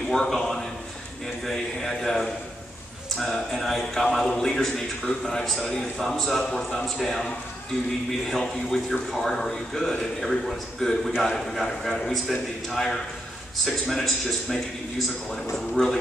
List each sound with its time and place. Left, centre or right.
0.1 s a man's voice: centre
8.6 s a man's voice: centre
15.8 s speech: left